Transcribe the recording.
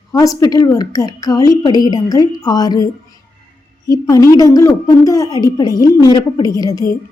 Hospital worker காலி பணியிடங்கள் 6. இப்பணியிடங்கள் ஒப்பந்த அடிப்படையில் நிரப்பப்படுகிறது.